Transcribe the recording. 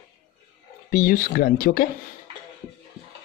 पीयूष ग्रंथि, ओके।